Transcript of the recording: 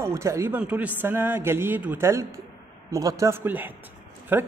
وتقريبا طول السنة جليد وتلج مغطيها في كل حتة. فركز.